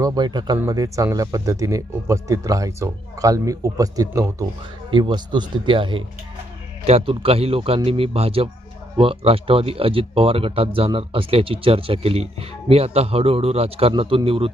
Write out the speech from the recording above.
सर्व बैठकांमध्ये चांगल्या पद्धतीने उपस्थित राहायचो. काल मी उपस्थित नव्हतो, ही वस्तुस्थिती आहे. त्यातून काही लोकांनी मी भाजप व राष्ट्रवादी अजित पवार गटात जाणार असल्याची चर्चा केली. मी आता हळूहळू राजकारणातून निवृत्त.